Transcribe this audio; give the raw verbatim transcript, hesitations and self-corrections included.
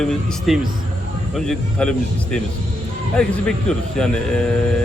İsteğimiz, öncelikle talebimiz, isteğimiz. Herkesi bekliyoruz. Yani e,